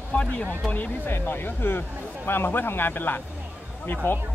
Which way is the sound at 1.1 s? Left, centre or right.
Left.